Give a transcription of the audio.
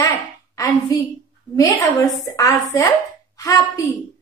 And we made ourselves happy.